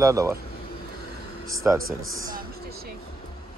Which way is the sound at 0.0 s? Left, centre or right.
Centre.